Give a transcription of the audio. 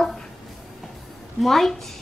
Might.